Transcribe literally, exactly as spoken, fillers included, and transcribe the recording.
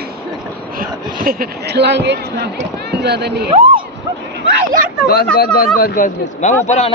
छलांग एक छलांग ज्यादा नहीं है। बस बस बस बस बस बस मैम ऊपर आना।